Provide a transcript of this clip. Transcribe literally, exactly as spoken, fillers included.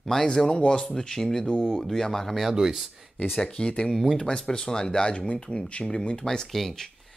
Mas eu não gosto do timbre do, do Yamaha sessenta e dois. Esse aqui tem muito mais personalidade, muito, um timbre muito mais quente.